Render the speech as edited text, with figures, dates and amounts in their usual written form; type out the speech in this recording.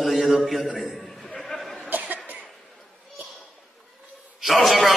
रही है तो आप क्या करेंगे? सबसे पहले।